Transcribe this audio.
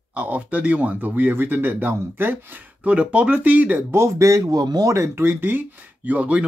out of 31. So we have written that down, okay? So the probability that both days were more than 20, you are going to